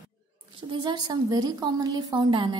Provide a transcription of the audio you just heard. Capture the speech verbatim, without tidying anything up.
So these are some very commonly found anions.